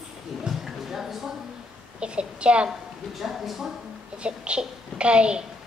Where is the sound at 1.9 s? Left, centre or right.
Right.